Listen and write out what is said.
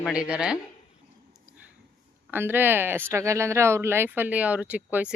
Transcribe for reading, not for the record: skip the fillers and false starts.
ಮಾಡಿದ್ದಾರೆ. ಅಂದರೆ ಸ್ಟ್ರಗಲ್ ಅಂದರೆ ಅವ್ರ ಲೈಫಲ್ಲಿ ಅವರು ಚಿಕ್ಕ ವಯಸ್ಸಿನ.